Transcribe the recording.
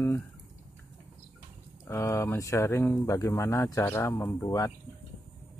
Men-sharing bagaimana cara membuat.